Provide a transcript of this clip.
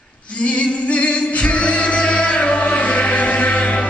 있는 그대로의.